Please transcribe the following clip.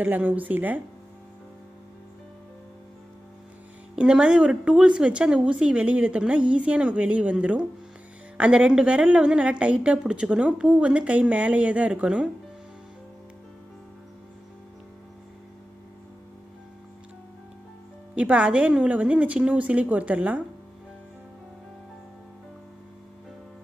ஊசியில். இந்த மாதிரி ஒரு டூல்ஸ் வச்சு அந்த ஊசியை வெளியே இழுத்தோம்னா ஈஸியாக நமக்கு வெளியே வந்துடும். அந்த ரெண்டு விரலில் வந்து நல்லா டைட்டாக பிடிச்சிக்கணும். பூ வந்து கை மேலேயே தான் இருக்கணும். இப்போ அதே நூலை வந்து இந்த சின்ன ஊசியிலே கோர்த்துடலாம்.